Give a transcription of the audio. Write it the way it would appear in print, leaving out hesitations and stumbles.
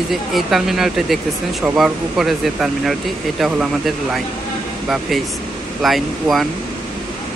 যে এই টার্মিনালটি দেখতেছেন, সবার উপরে যে টার্মিনালটি, এটা হলো আমাদের লাইন বা ফেস, লাইন 1।